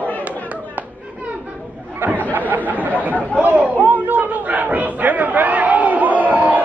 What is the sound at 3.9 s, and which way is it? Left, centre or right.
Crowd, right.